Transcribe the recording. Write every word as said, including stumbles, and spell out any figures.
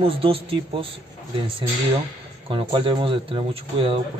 Tenemos dos tipos de encendido, con lo cual debemos de tener mucho cuidado.